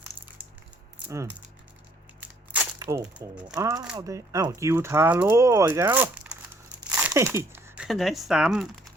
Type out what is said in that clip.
โอ้โห อ้าวได้อ้าวกิวทาโร่อีกแล้ว เฮ้ยได้ซ้ำ